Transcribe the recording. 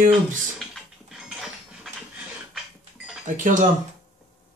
Noobs. I killed him.